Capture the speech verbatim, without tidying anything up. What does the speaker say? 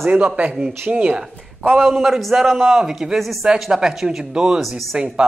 Fazendo a perguntinha, qual é o número de zero a nove, que vezes sete dá pertinho de doze, sem